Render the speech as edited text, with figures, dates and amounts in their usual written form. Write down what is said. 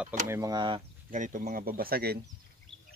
Pag may mga ganito mga babasagin.